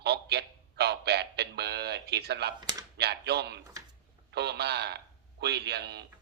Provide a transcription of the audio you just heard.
6798 เป็นเบอร์ที่สำหรับญาติโยมโทรมาคุยเรื่อง